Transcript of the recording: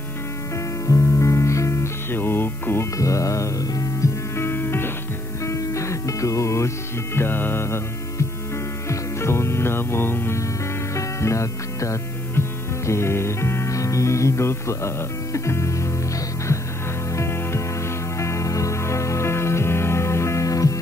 証拠がどうした。そんなもんなくたっていいのさ。